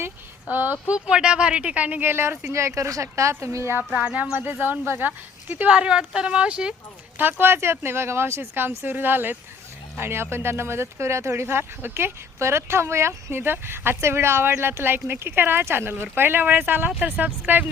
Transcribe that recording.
खूप मोठ्या भारी ठिकाणी गेल्यावर एन्जॉय करू शकता तुम्ही. या प्राण्यामध्ये जाऊन बघा, किती भारी वाटतं ना मावशी? थकवाच येत नाही. बघा, मावशीच काम सुरू झालेत आणि आपण त्यांना मदत करूया थोडीफार. ओके, परत थांबूया इथं. आजचा व्हिडिओ आवडला तर लाईक नक्की करा. चॅनलवर पहिल्या वेळेस आला तर सबस्क्राईब.